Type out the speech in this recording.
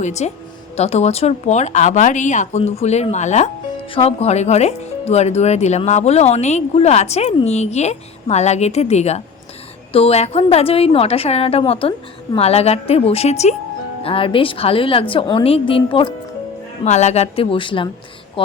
হয়েছে। তত বছর পর আবার এই আকন্দ ফুলের মালা সব ঘরে ঘরে দুয়ারে দুয়ারে দিলাম। মা বলে অনেকগুলো আছে, নিয়ে গিয়ে মালা গেঁথে দেগা। তো এখন বাজে ওই 9টা 9:30 মতন, মালা গাঁথতে বসেছি। আর বেশ ভালোই লাগছে, অনেক দিন পর মালা গাঁথতে বসলাম।